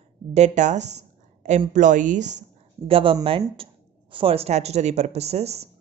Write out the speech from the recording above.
Debtors, employees, government for statutory purposes.